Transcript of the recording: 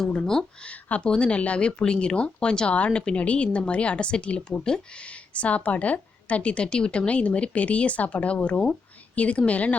விடணும். அப்போ வந்து நல்லாவே புழுங்கிரும். கொஞ்சம் ஆறின பின்னாடி இந்த மாதிரி அடசட்டியில் போட்டு சாப்பாடை தட்டி தட்டி விட்டோம்னா இந்த மாதிரி பெரிய சாப்பாடாக வரும். இதுக்கு மேலே நான்.